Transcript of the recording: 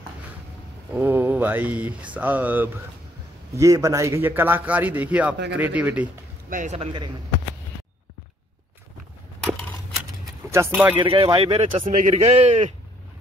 ओ भाई साहब, ये बनाई गई है कलाकारी, देखिए आप क्रिएटिविटी। भाई ऐसा बंद करेंगे। चश्मा गिर गए भाई मेरे, चश्मे गिर गए।